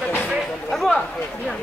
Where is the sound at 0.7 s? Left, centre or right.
Centre.